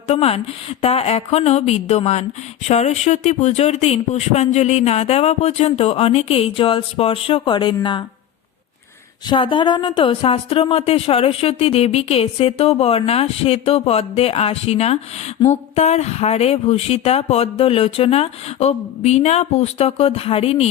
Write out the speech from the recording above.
বর্তমান তা এখনও বিদ্যমান। সরস্বতী পুজোর দিন পুষ্পাঞ্জলি না দেওয়া পর্যন্ত অনেকেই জল স্পর্শ করেন না। সাধারণত শাস্ত্রমতে সরস্বতী দেবীকে শ্বেতবর্ণা, শ্বেতপদ্মে আসীনা, মুক্তার হারে ভূষিতা, পদ্মলোচনা ও বিনা পুস্তকধারিণী।